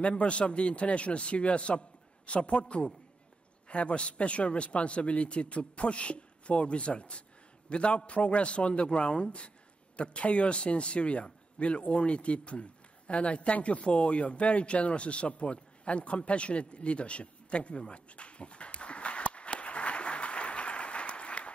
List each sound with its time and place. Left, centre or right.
0.0 s a man's voice: left
3.6 s a man's voice: left